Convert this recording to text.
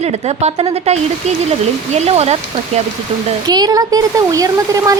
എടുത്ത് പത്തനംതിട്ട, ഇടുക്കി ജില്ലകളിൽ yellow alert പ്രഖ്യാപിച്ചിട്ടുണ്ട്. കേരള തീരത്ത് ഉയർന്ന തിരമാല.